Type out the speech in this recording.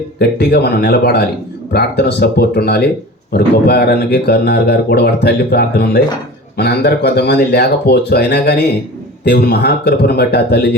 గట్టిగా మనం నిలబడాలి, ప్రార్థన సపోర్ట్ ఉండాలి. మరి కృపాకరానికి కరుణార్ గారు కూడా వాళ్ళ తల్లి ప్రార్థన ఉంది. మనందరూ కొంతమంది లేకపోవచ్చు, అయినా కానీ దేవుని మహాకృపను బట్టి ఆ తల్లి.